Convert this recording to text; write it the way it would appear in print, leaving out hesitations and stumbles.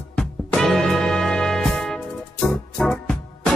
(no speech)